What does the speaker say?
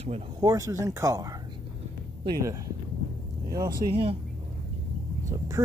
With horses and cars. Look at that. Y'all see him? It's a pretty.